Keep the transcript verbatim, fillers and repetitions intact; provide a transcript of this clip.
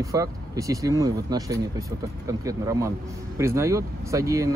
Факт. То есть если мы в отношении, то есть вот конкретно Роман признает содеянное,